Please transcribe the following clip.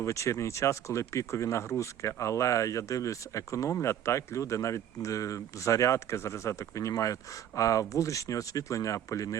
Вечірній час, коли пікові нагрузки, але я дивлюсь, економлять так, люди навіть зарядки з розеток винімають, а вуличні освітлення полінили.